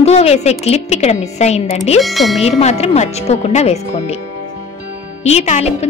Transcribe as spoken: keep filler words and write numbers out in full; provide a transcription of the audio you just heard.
ఇంగువ వేసే క్లిప్ ఇక్కడ మిస్ అయిందండి, సో మీరు మాత్రం మర్చిపోకుండా వేసుకోండి. ఈ తాలింపు.